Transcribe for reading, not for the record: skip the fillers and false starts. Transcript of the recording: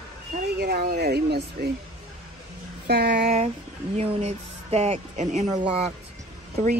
How do you get all of that? He must be 5 units stacked and interlocked. 3